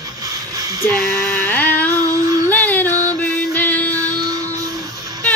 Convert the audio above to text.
Down, let it all burn down.